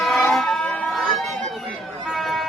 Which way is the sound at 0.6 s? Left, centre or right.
Centre.